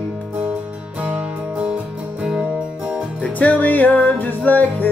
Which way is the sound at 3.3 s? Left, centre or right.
Left.